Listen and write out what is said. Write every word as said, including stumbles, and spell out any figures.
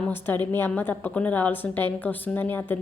వస్తాడు. మీ అమ్మ తప్పకుండా రావాల్సిన టైంకి వస్తుందని అతను.